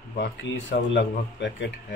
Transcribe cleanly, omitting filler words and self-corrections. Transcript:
बाकी सब लगभग पैकेट है।